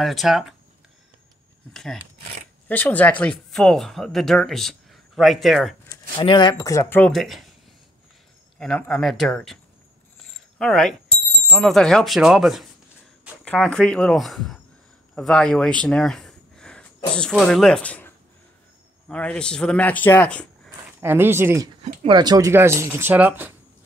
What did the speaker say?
The top. Okay. This one's actually full. The dirt is right there. I know that because I probed it. And I'm at dirt. All right. I don't know if that helps you at all, but concrete little evaluation there. This is for the lift. All right, this is for the MaxJax. And these are what I told you guys is you can set up.